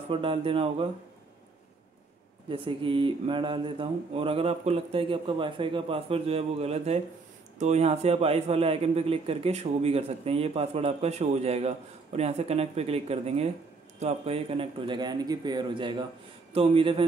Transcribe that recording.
Password डाल देना होगा, जैसे कि मैं डाल देता हूँ। और अगर आपको लगता है कि आपका वाईफाई का पासवर्ड जो है वो गलत है तो यहाँ से आप आइस वाले आइकन पे क्लिक करके शो भी कर सकते हैं। ये पासवर्ड आपका शो हो जाएगा और यहाँ से कनेक्ट पे क्लिक कर देंगे तो आपका ये कनेक्ट हो जाएगा, यानी कि पेयर हो जाएगा। तो उम्मीद है।